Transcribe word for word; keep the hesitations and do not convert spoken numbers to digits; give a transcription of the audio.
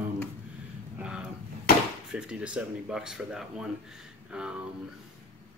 Uh, fifty to seventy bucks for that one. Um,